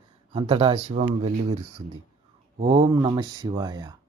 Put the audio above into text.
అంతటా శివం వెల్లివిరుస్తుంది. ఓం నమః శివాయ.